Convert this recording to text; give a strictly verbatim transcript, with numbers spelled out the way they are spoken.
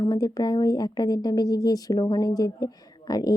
আমাদের প্রায় ওই একটা দেড়টা বেজে গিয়েছিলো ওখানে যেতে। আর এই।